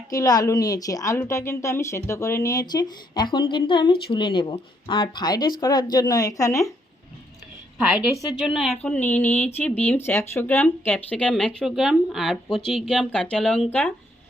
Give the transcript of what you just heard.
Kilo আলু নিয়েছি। আলুটা কিন্তু আমি সেদ্ধ করে নিয়েছি, এখন কিন্তু আমি ছুলে নেব। আর ফ্রাইড রাইস করার জন্য এখানে ফ্রাইড রাইসের জন্য এখন নিয়ে নিয়েছি বিনস 100 গ্রাম, ক্যাপসিকাম 100 গ্রাম আর 25 গ্রাম কাঁচা লঙ্কা।